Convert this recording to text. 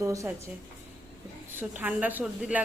দোষ আছে, ঠান্ডা সর্দি।